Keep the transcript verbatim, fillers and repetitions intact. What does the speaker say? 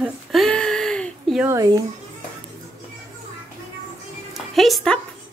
Yoy. Hey, stop!